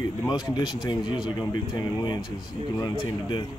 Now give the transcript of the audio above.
The most conditioned team is usually going to be the team that wins because you can run a team to death.